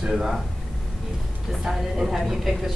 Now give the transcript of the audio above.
Do that. You've decided, and have you picked what